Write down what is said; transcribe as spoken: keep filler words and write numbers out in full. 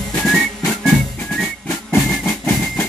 (no speech)